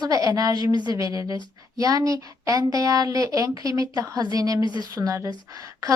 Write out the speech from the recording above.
Ve enerjimizi veririz. Yani en değerli, en kıymetli hazinemizi sunarız.